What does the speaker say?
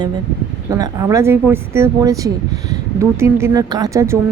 নেবেন। মানে আমরা যেই পরিস্থিতিতে পড়েছি, 2-3 দিনের কাঁচা জমি।